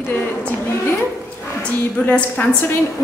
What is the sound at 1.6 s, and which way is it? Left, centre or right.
A woman's voice, left.